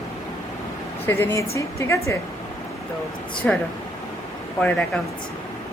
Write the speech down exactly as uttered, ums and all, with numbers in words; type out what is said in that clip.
সেজে নিয়েছি, ঠিক আছে? তো চলো, পরে দেখা হচ্ছে।